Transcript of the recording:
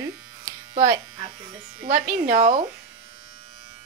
But after this video. Let me know.